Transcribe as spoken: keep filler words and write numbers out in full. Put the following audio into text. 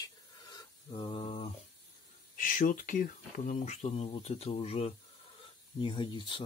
Э, щетки, потому что, ну, вот это уже не годится.